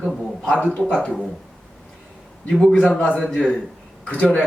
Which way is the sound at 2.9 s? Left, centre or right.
Centre.